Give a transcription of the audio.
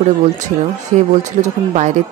করে বলছিল। সে বলছিল যখন বাইরে।